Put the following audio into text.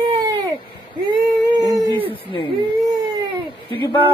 In Jesus' name. Sige ba?